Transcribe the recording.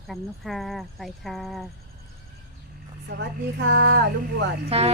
กันเนาะค่ะไปค่ะ สวัสดีค่ะ ลุงอ้วน ค่ะ